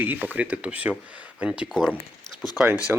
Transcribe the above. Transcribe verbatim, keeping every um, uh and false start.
І покрити то все антикором. Спускаємося.